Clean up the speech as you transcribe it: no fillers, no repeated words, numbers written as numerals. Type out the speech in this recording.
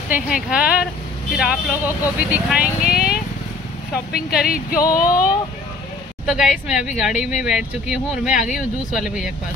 हैं घर, फिर आप लोगों को भी दिखाएंगे शॉपिंग करी जो। तो गाइस मैं अभी गाड़ी में बैठ चुकी हूँ और मैं आ गई हूँ जूस वाले भैया के पास।